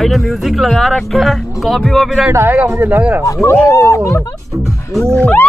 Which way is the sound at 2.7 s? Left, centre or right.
Right.